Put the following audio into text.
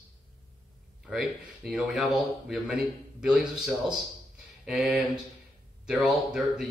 Right? You know, we have many billions of cells, and the